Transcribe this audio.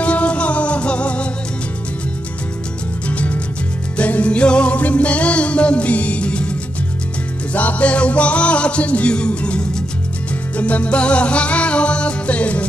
Your heart, then you'll remember me, 'cause I've been watching you. Remember how I felt.